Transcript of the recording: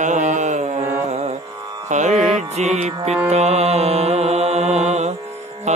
ہر جی پتا۔